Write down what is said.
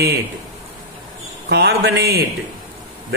Carbonate.